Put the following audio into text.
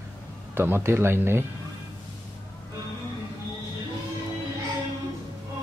តមកទៀតឡើងនេះ។